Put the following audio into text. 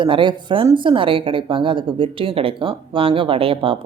நிறைய ஃப்ரெண்ட்ஸும் நிறைய கிடைப்பாங்க, அதுக்கு வெற்றியும் கிடைக்கும். வாங்க வடையை பார்ப்போம்.